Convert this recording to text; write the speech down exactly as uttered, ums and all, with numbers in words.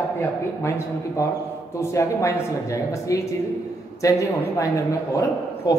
आती है आपकी माइनस वन की पावर, तो उससे आगे माइनस लग जाएगा। बस यही चीज चेंजिंग होनी माइनर में और।